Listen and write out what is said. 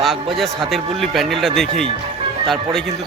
বাগবাজার সাতের পল্লী প্যান্ডেলটা দেখেই তারপরে কিন্তু।